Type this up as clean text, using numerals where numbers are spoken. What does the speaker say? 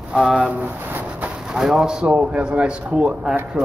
I also has a nice cool